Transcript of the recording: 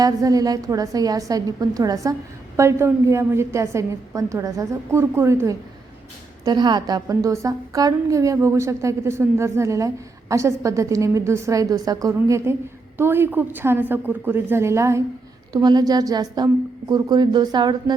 तयार झालेला आहे. थोडासा या साईडने पण थोडासा पलटवून घेऊया, म्हणजे त्या साईडने पण थोडासा असा कुरकुरीत होईल. तर हा आता आपण डोसा काढून घेऊया. बघू शकता किती सुंदर झालेला आहे. अशाच पद्धतीने मी दुसराही डोसा करून घेते, तोही खूप छान असा कुरकुरीत झालेला आहे. तुम्हाला जर जास्त कुरकुरीत डोसा आवडत नसेल.